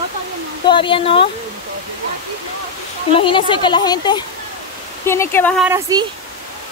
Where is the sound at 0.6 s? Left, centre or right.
Centre.